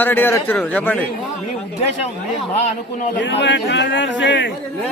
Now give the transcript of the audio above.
రెడ్డి గారు వచ్చారు, చెప్పండి. మీ ఉద్దేశం మా అనుకున్న.